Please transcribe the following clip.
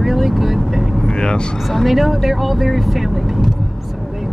Really good thing. Yes. So, and they know they're all very family people. So they